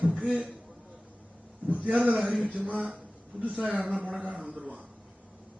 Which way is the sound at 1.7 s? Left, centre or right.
Right.